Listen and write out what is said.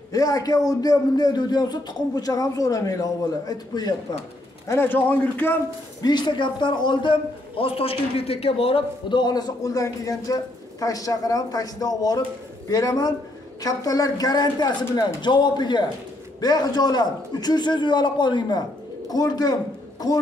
Aka, unday bunday deyapsiz, tuxum po'choq ham so'ramanglar, avvalo aytib qo'yyapman. Ana Jahongir ukam 5 ta kaptar oldim. Hozir Toshkent Betekka borib, xudo xolasa qo'ldan kelgancha taksi chaqiraman, taksida olib borib beraman. Kaptarlar garantiyasi bilan, javobiga bexijolat, uchirsangiz uyalib qolmayman. Ko'rdim.